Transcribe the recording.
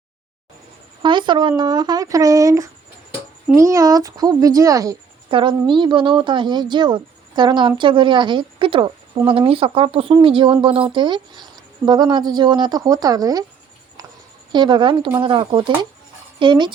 हाय सर्वांना, hi friend. मी आज खूप बिझी आहे, कारण मी बनवत आहे जेवण, कारण आमच्या घरी आहेत पित्र. तुम्हाला मी सकाळपासून मी जेवण बनवते. बघा, माझं जेवण आता होत आलं आहे. हे बघा, मी तुम्हाला दाखवते. हे मी.